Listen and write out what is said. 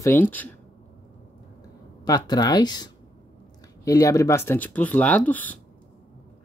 Frente, para trás. Ele abre bastante para os lados.